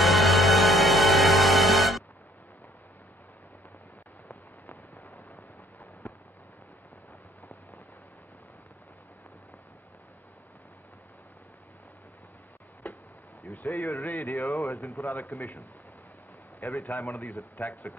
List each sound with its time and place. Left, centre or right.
0.0 s music: centre
4.9 s a sound: left
13.4 s speech: left
15.2 s speech: left
16.9 s speech: left